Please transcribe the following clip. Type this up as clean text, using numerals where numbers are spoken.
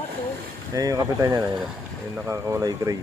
Ayan yung kapitan niya na yun. Yung nakakulay gray.